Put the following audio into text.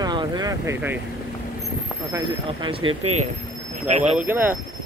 I fancy a beer. No, well, we're gonna.